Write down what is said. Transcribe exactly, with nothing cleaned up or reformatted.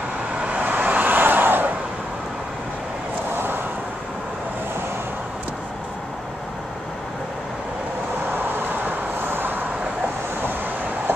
(no speech)